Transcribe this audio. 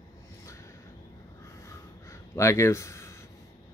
Like if